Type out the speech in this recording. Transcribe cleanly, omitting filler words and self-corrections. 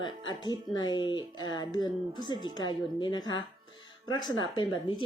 อาทิตย์ใน เดือนพฤศจิกายนนี้นะคะ ลักษณะเป็นแบบนี้